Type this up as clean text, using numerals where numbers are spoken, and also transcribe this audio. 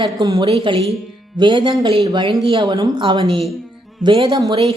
வளர்க்கும் முறைகளை வேதங்களில் வழங்கியவனும் அவனே. வேத முறை.